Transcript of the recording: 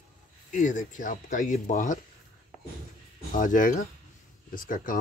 ये देखिए आपका ये बाहर आ जाएगा, इसका काम।